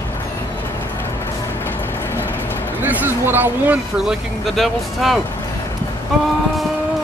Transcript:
And this is what I won for licking the devil's toe. Oh!